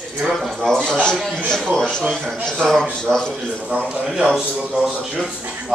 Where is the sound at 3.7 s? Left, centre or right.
Right.